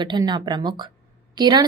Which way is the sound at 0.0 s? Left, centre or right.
Centre.